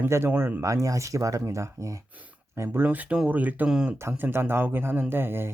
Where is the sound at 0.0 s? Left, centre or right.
Right.